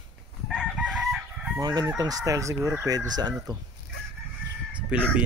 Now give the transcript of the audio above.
Mga ganitong style siguro pwede sa ano to, sa Pilipinas.